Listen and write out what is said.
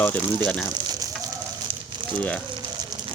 รอจนมันเดือดนะครับ เกลือ